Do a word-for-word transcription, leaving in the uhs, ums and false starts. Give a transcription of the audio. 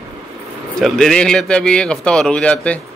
चल देख लेते, अभी एक हफ्ता और रुक जाते।